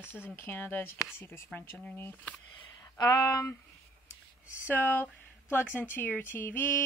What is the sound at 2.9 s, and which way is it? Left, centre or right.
Speech, left.